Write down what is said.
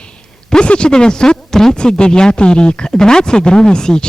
1939 рік, 22 січня.